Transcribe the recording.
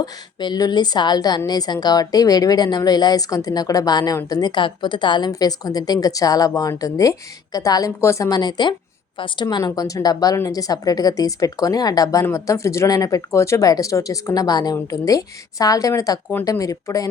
వెల్లుల్లి, సాల్ట్ అన్నీ వేసాం కాబట్టి వేడివేడి అన్నంలో ఇలా వేసుకొని తిన్నా కూడా బాగానే ఉంటుంది. కాకపోతే తాలింపు వేసుకొని తింటే ఇంకా చాలా బాగుంటుంది. ఇంకా తాలింపు కోసం అని అయితే ఫస్ట్ మనం కొంచెం డబ్బాల నుంచి సపరేట్గా తీసి పెట్టుకొని ఆ డబ్బాని మొత్తం ఫ్రిడ్జ్లోనైనా పెట్టుకోవచ్చు, బయట స్టోర్ చేసుకున్నా బాగానే ఉంటుంది. సాల్ట్ ఏమైనా తక్కువ ఉంటే మీరు ఎప్పుడైనా.